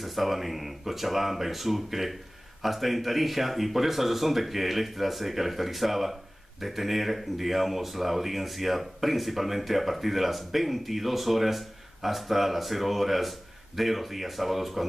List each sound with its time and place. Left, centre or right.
0.0 s speech: centre